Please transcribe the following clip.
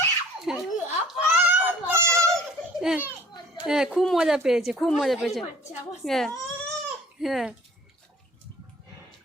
হ্যাঁ হ্যাঁ, খুব মজা পেয়েছে, খুব মজা পেয়েছে। হ্যাঁ হ্যাঁ।